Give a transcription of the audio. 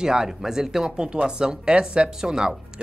Mas ele tem uma pontuação excepcional.